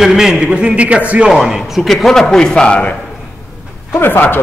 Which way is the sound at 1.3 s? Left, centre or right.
Centre.